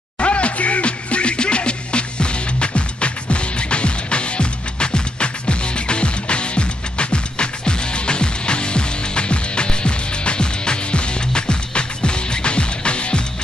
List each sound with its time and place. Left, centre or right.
0.2 s music: left